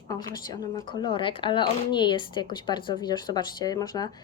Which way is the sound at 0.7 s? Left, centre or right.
Centre.